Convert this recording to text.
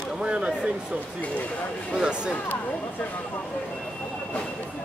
Namoni na 5 sorties oyo. Oza 5.